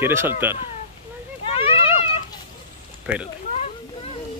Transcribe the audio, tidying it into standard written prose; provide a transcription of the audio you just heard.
¿Quieres saltar? Espérate.